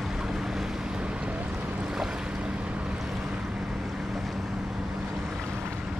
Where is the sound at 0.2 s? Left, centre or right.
Centre.